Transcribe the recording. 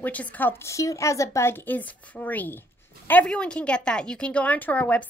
Which is called Cute as a Bug, is free. Everyone can get that. You can go onto our website.